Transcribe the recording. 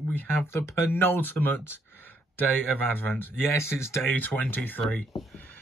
We have the penultimate day of Advent. Yes, it's day 23.